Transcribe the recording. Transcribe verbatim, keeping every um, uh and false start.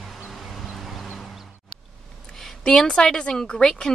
The inside is in great condition.